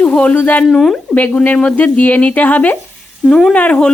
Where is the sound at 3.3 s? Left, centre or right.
Centre.